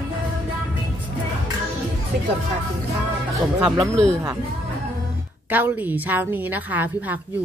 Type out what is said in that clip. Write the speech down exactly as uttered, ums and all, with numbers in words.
ติดกับชากินข้าว สมคำล่ำลือค่ะ เกาหลีเช้านี้นะคะ พี่พักอยู่